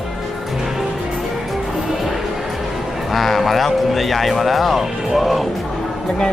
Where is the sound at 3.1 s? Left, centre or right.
Centre.